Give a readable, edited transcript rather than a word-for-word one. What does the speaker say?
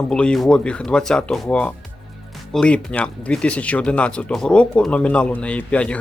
Було її в обіг 20 липня 2011 року. Номінал у неї 5.